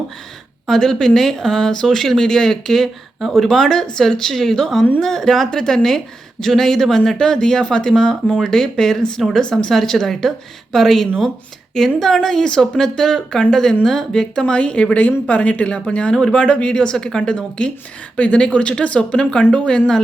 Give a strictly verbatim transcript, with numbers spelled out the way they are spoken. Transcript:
അതിൽ പിന്നെ സോഷ്യൽ മീഡിയയൊക്കെ ഒരുപാട് സെർച്ച് ചെയ്തു. അന്ന് രാത്രി തന്നെ ജുനൈദ് വന്നിട്ട് ദിയ ഫാത്തിമ മോളുടെ പേരൻസിനോട് സംസാരിച്ചതായിട്ട് പറയുന്നു. എന്താണ് ഈ സ്വപ്നത്തിൽ കണ്ടതെന്ന് വ്യക്തമായി എവിടെയും പറഞ്ഞിട്ടില്ല. അപ്പോൾ ഞാൻ ഒരുപാട് വീഡിയോസൊക്കെ കണ്ടു നോക്കി. അപ്പോൾ ഇതിനെക്കുറിച്ചിട്ട് സ്വപ്നം കണ്ടു എന്നല്ല.